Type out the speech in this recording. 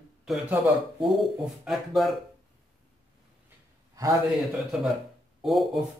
تعتبر O of أكبر، هذا هي تعتبر O of.